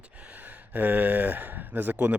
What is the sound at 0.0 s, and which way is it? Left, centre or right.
Speech, centre.